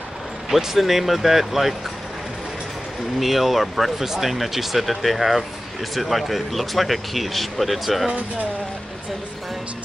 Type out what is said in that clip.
What's the name of that, like, meal or breakfast thing that you said that they have? Is it like a, it looks like a quiche, but it's a... It's like a Spanish.